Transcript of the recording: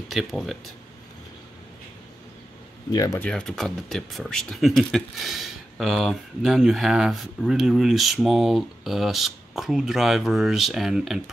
Tip of it. Yeah, but you have to cut the tip first. Then you have really, really small screwdrivers and.